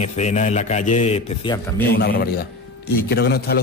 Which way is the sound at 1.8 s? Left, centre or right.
Left.